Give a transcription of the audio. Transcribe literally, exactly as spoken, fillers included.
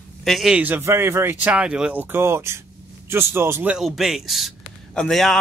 It is a very, very tidy little coach. Just those little bits, and they are.